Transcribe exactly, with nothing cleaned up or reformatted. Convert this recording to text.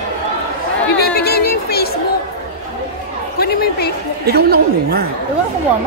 Ibibigay niyo yung Facebook. Kunin mo yung Facebook. Ikaw na kumuha. Ewan ko kumuha.